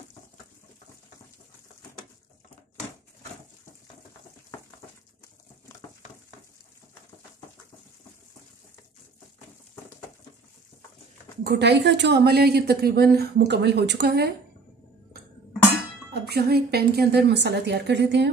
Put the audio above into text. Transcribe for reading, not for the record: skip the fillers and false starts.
घुटाई का जो अमल है ये तकरीबन मुकम्मल हो चुका है। अब यहाँ एक पैन के अंदर मसाला तैयार कर लेते हैं।